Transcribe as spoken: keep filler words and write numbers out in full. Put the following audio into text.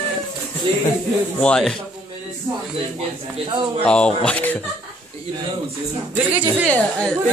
What? Oh my god. This guy just said, uh,